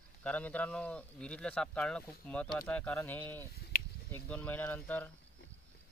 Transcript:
कारण मित्रांनो, विहिरीतले साप काढणं खूप महत्त्वाचं आहे, कारण हे 1-2 महिन्यानंतर.